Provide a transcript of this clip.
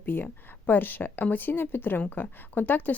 Перше. Емоційна підтримка. Контакти.